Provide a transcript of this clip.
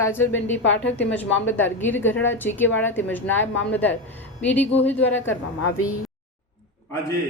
રાજલબેન D Pathak તેમજ મામલતદાર ગીર ગઢડા જીકેવાળા તેમજ નાયબ મામલતદાર બીડી ગોહિલ દ્વારા કરવામાં આવી. આજે.